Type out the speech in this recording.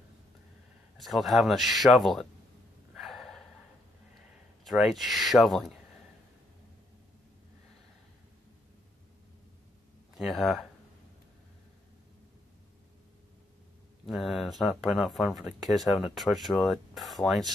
It's called having to shovel it. That's right, shoveling. Yeah. It's not probably not fun for the kids having to trudge through all that flying.